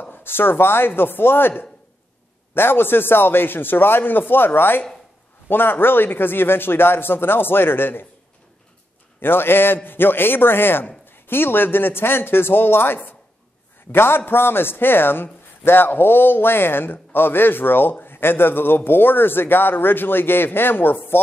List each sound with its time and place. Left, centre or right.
0.0 s speech: left
2.5 s speech: left
9.2 s speech: left